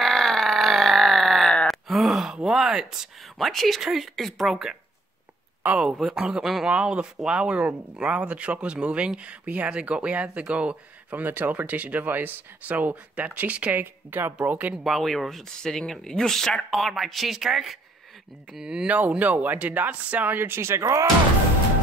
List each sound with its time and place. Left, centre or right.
0.0 s a sound: centre
1.7 s gasp: centre
2.4 s speech: centre
3.3 s speech: centre
5.9 s speech: centre
11.1 s speech: right
14.1 s speech: right
14.9 s speech: centre
18.9 s speech: right
20.3 s speech: right